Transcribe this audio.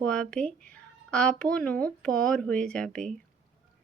খোয়াবে, আপনও পর হয়ে যাবে।